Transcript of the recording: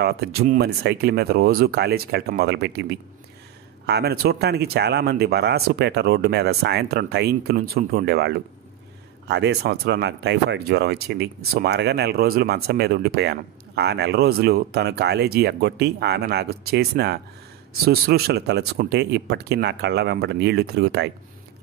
తర్వాత జుమ్మని సైకిల్ మీద రోజు కాలేజీకి వెళ్ళటం మొదలుపెట్టింది. ఆమెను చూడటానికి చాలామంది వరాసుపేట రోడ్డు మీద సాయంత్రం టైంకి నుంచుంటూ ఉండేవాళ్ళు. అదే సంవత్సరం నాకు టైఫాయిడ్ జ్వరం వచ్చింది. సుమారుగా నెల రోజులు మంచం మీద ఉండిపోయాను. ఆ నెల రోజులు తను కాలేజీ ఎగ్గొట్టి ఆమె నాకు చేసిన శుశ్రూషలు తలుచుకుంటే ఇప్పటికీ నా కళ్ళ వెంబడి నీళ్లు తిరుగుతాయి.